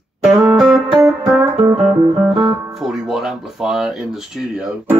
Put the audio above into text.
40 watt amplifier in the studio.